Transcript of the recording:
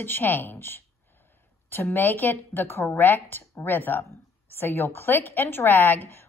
To change to make it the correct rhythm. So you'll click and drag.